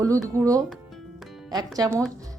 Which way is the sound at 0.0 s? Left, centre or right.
Centre.